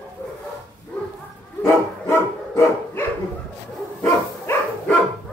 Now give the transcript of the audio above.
(no speech)